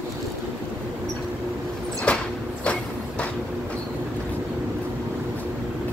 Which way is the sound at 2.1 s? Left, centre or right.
Centre.